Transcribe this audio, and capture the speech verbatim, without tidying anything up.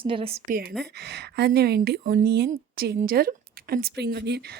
റെസിപ്പിയാണ്. അതിനുവേണ്ടി onion, ginger and spring onion.